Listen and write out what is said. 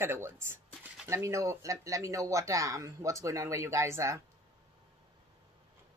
Of the woods. Let me know what's going on where you guys are.